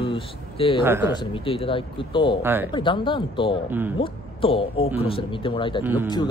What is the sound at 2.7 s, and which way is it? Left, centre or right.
Speech, centre.